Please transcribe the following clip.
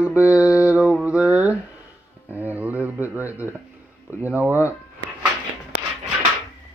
Little bit over there and a little bit right there. But you know what?